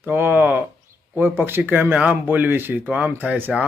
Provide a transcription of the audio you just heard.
તો કોઈ પક્ષી કે અમે આમ બોલવી છીએ તો આમ થાય છે. આમ.